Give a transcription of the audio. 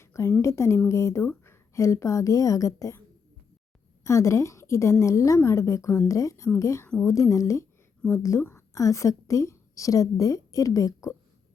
ಖಂಡಿತ ನಿಮಗೆ ಇದು ಹೆಲ್ಪ್ ಆಗೇ ಆಗತ್ತೆ. ಆದರೆ ಇದನ್ನೆಲ್ಲ ಮಾಡಬೇಕು ಅಂದರೆ ನಮಗೆ ಓದಿನಲ್ಲಿ ಮೊದಲು ಆಸಕ್ತಿ, ಶ್ರದ್ಧೆ ಇರಬೇಕು.